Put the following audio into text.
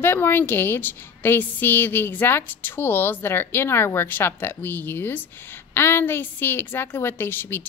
Bit more engaged. They see the exact tools that are in our workshop that we use, and they see exactly what they should be